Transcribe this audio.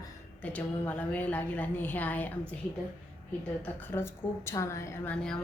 त्याच्यामुळे मला वेळ लागेल. आणि हे आहे आमचं हीटर. हीटर तर खरंच खूप छान आहे आणि.